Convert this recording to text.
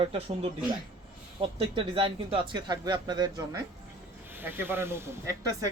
একটা সুন্দর ডিজাইন, প্রত্যেকটা ডিজাইন কিন্তু আজকে থাকবে আপনাদের জন্য একেবারে নতুন। একটা।